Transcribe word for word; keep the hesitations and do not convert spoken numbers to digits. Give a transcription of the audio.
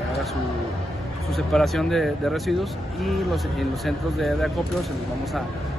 Haga su, su separación de, de residuos, y los, en los centros de, de acopio se los vamos a,